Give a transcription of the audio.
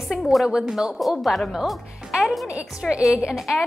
Mixing water with milk or buttermilk, adding an extra egg and adding